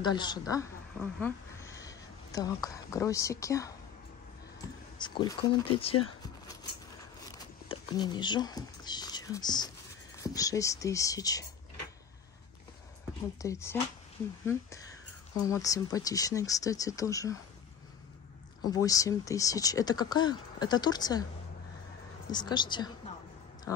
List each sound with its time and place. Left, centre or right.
0.0 s speech: centre
4.9 s speech: centre
7.2 s patter: centre
10.1 s speech: centre
13.4 s speech: centre
18.6 s speech: centre
22.3 s speech: centre